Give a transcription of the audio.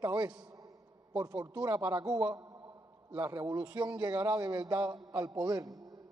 Esta vez, por fortuna para Cuba, la revolución llegará de verdad al poder.